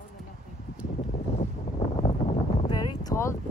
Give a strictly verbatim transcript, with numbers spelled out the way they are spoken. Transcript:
Very tall.